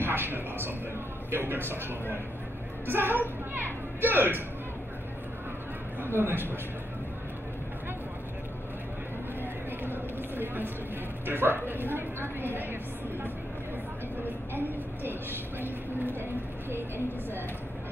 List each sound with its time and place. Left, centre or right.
0.0 s a man's voice: right
6.0 s a woman's voice: right
9.4 s a sound: right
11.2 s a woman's voice: right
15.6 s a woman's voice: right